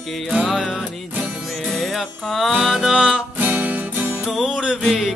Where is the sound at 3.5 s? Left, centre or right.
Right.